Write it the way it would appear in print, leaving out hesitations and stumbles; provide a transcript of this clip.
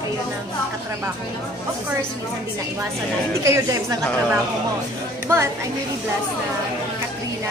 Kayo ng katrabaho mo. Of course, minsan di naiwasan na hindi kayo jibes ng katrabaho mo. But I'm really blessed na Katrina.